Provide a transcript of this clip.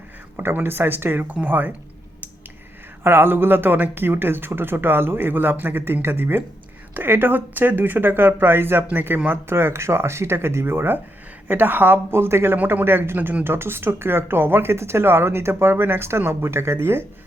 মোটামুটি সাইজটা এরকম হয়। আর আলুগুলো তো অনেক কিউট, ছোটো ছোটো আলু, এগুলো আপনাকে তিনটা দিবে। তো এটা হচ্ছে 200 টাকার প্রাইসে আপনাকে মাত্র 180 টাকা দিবে ওরা। এটা হাফ বলতে গেলে মোটামুটি একজনের জন্য যথেষ্ট। কেউ একটু ওভার খেতে চাইলেও আরও নিতে পারবেন এক্সট্রা 90 টাকা দিয়ে।